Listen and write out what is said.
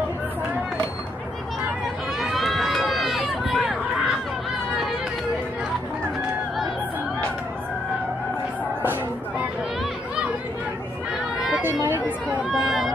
But they might have just grabbed that.